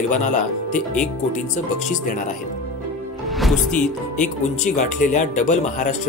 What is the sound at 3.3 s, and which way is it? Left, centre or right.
Speech, centre.